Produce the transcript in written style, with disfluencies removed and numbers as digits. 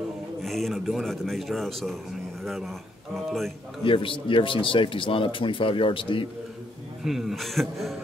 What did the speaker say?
And he ended up doing that the next drive. So, I mean, I got my play. You ever seen safeties line up 25 yards deep?